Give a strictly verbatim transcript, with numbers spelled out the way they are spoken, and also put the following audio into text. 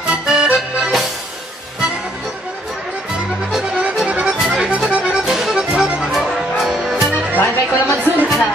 Vai, vai con la mazurka.